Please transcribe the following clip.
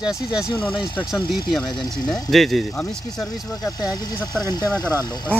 जैसी जैसी उन्होंने इंस्ट्रक्शन दी थी हमें एजेंसी ने, जी जी जी, हम इसकी सर्विस वो कहते हैं कि जी 70 घंटे में करा लो।